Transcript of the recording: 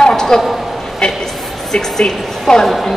En tout cas, c'est que c'est folle.